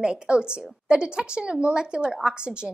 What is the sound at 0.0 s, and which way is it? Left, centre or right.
A woman's voice, centre.